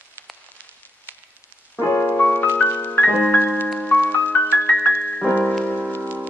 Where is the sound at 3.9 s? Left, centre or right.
Left.